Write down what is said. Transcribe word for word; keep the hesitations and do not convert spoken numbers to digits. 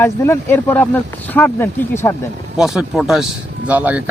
দিলেন, এরপরে আপনার সার দেন, কি কি সার দেন? ফসফেট, পটাশ যা লাগে।